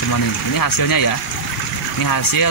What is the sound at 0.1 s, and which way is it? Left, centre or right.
Speech, left.